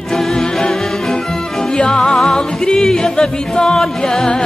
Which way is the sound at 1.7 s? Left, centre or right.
Centre.